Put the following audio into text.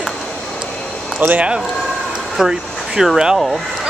Oh, they have Purell.